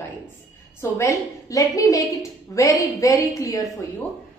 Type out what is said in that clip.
So well, let me make it very, very clear for you.